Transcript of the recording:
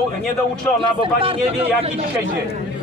Niedouczona, bo pani nie wie, jaki dzisiaj dzień.